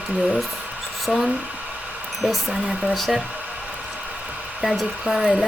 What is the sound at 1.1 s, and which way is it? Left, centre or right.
Speech, centre.